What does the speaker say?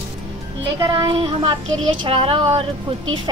लेकर आए हैं हम आपके लिए शरारा और कुर्ती।